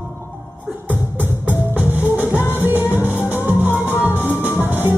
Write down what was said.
O gavião.